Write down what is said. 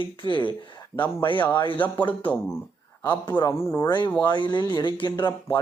நம்மை ஆயுதப்படுத்தும். அப்புறம் நுழைவாயிலில் இருக்கின்ற.